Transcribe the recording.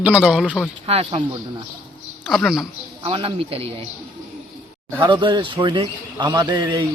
দেওয়া হলো সবাই। হ্যাঁ, সম্বর্ধনা। আপনার নাম? আমার নাম মিতালি রায়। ভারতের সৈনিক আমাদের এই।